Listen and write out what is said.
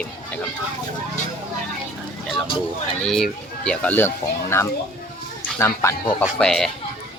นะครับ เดี๋ยวลองดูอันนี้เกี่ยวกับเรื่องของน้ำปั่นพวกกาแฟ